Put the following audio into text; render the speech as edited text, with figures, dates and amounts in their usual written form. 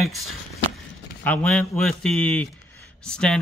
Next, I went with the standard.